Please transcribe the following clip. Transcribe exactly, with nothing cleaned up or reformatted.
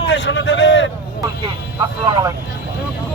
নির্দেশনা দেবে। আসসালামু আলাইকুম।